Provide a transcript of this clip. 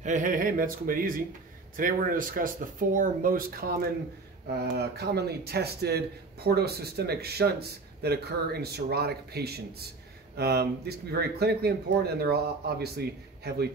Hey, hey, hey, Med School Made Easy. Today we're going to discuss the four most commonly tested portosystemic shunts that occur in cirrhotic patients. These can be very clinically important, and they're obviously heavily